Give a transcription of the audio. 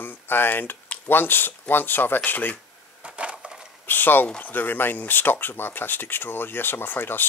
And once I've actually sold the remaining stocks of my plastic straws, yes, I'm afraid I